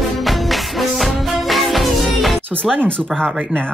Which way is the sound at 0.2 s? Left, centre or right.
Centre.